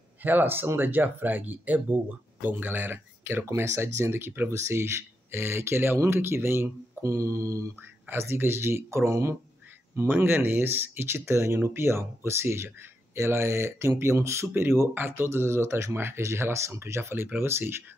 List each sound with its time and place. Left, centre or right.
0.2 s speech: right
3.5 s speech: right
7.1 s mantra: right
8.1 s speech: right
9.9 s speech: right